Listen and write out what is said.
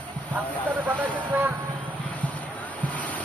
পাকিস্তানে পাঠাইছে।